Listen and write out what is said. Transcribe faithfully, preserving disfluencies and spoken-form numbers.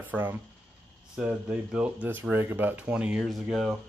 From said they built this rig about twenty years ago.